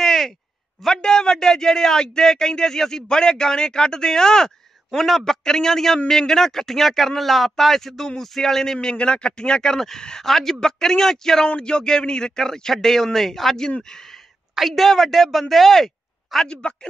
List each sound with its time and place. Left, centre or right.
0.0 s a sound: centre
0.8 s a man's voice: centre
4.9 s a man's voice: centre
8.7 s a man's voice: left
11.4 s a man's voice: left; by 13.6 s centre
14.7 s speech: centre
16.4 s speech: left